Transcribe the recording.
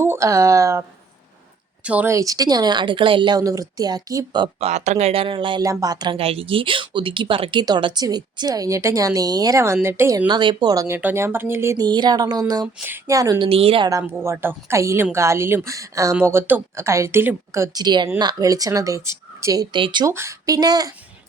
ചോറ് കഴിച്ചിട്ട് ഞാൻ അടുക്കളയെല്ലാം ഒന്ന് വൃത്തിയാക്കി, പാത്രം കഴുകാനുള്ള എല്ലാം പാത്രം കഴുകി ഒതുക്കി പറക്കി തുടച്ച് വെച്ച് കഴിഞ്ഞിട്ട് ഞാൻ നേരെ വന്നിട്ട് എണ്ണ തേപ്പ് തുടങ്ങി കേട്ടോ. ഞാൻ പറഞ്ഞില്ലേ നീരാടണമെന്ന്, ഞാനൊന്ന് നീരാടാൻ പോവാം കേട്ടോ. കയ്യിലും കാലിലും മുഖത്തും കഴുത്തിലും ഒക്കെ ഇച്ചിരി എണ്ണ വെളിച്ചെണ്ണ തേച്ചു. പിന്നെ.